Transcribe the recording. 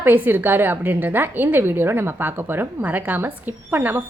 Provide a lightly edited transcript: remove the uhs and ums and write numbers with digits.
பேசியிருக்காரு அப்படின்றத இந்த வீடியோவில் நம்ம பார்க்க போகிறோம். மறக்காமல் ஸ்கிப் பண்ணாமல்.